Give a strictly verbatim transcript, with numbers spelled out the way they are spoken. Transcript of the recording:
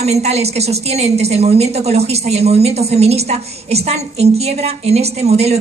Fundamentales que sostienen desde el movimiento ecologista y el movimiento feminista están en quiebra en este modelo.